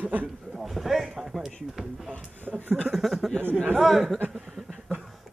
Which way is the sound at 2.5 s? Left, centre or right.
Right.